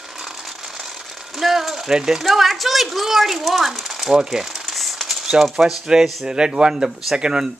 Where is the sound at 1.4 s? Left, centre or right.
Centre.